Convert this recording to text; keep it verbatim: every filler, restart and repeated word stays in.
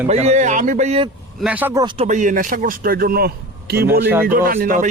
ভাইয়ে আমি ভাইয়ে নেশাগ্রস্ত, ভাইয়ে নেশাগ্রস্ত, এই জন্য কি বলি নিজেও জানি না।